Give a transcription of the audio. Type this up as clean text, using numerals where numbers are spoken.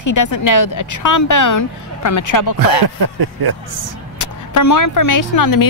He doesn't know a trombone from a treble clef. Yes. For more information on the